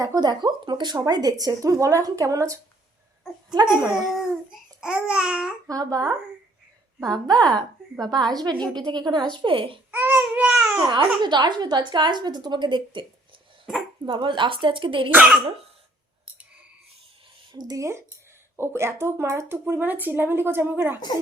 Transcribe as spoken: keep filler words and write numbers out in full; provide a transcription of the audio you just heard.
দেখো দেখো, তোমাকে সবাই দেখছে, তুমি বলো এখন কেমন আছো? লাগে মা। বাবা বাবা বাবা আসবে ডিউটি থেকে, এখানে আসবে? হ্যাঁ আসবে তো, আসবে তো, আজকে আসবে তো তোমাকে দেখতে। বাবা আসতে আজকে দেরি হবে না। দিয়ে ও এত মারাত্মক পরিমাণে চিল্লামিল্লি করছে, আমি ওকে রাখতে।